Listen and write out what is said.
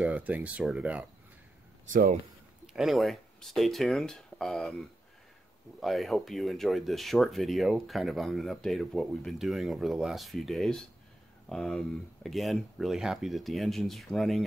things sorted out. So anyway, stay tuned. I hope you enjoyed this short video, kind of on an update of what we've been doing over the last few days. Again, really happy that the engine's running.